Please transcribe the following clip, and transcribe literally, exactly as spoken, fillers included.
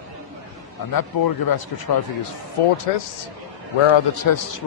And that Border Gavaskar Trophy is four tests. Where are the tests?